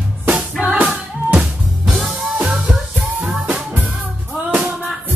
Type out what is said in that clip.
Ce soir, voulez-vous coucher avec moi? Oh,